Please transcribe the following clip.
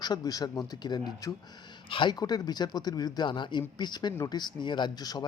সংসদ বিষয়ক মন্ত্রী কিরেন রিজিজু। হাইকোর্টের বিচারপতির বিরুদ্ধে আনা ইমপিচমেন্ট নোটিশ নিয়ে রাজ্যসভায়।